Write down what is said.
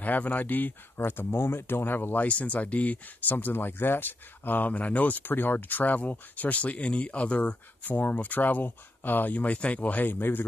Have an ID or at the moment don't have a license ID, something like that. And I know it's pretty hard to travel, especially any other form of travel. You may think, well, hey, maybe the